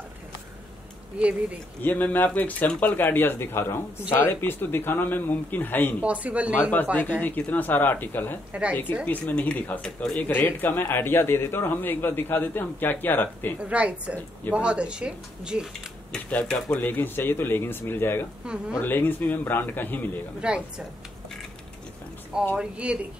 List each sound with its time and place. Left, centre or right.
1.8 s a man's voice: left
6.0 s speech: centre
6.7 s a man's voice: left
10.3 s a man's voice: left
13.6 s speech: centre
16.3 s a man's voice: centre
18.4 s speech: centre
18.8 s a man's voice: left
20.3 s speech: centre
22.6 s speech: centre